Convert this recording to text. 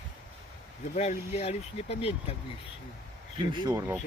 Zabrali mnie, ale już nie pamiętam już. Kim się urwał?